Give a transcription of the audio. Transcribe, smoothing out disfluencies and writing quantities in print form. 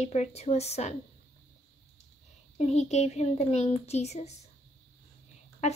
Birth to a son, and he gave him the name Jesus.